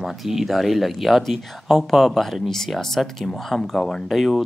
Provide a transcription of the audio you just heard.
ادارې لګیا دي او په بهرني سیاست کې مو هم ګاونډیو.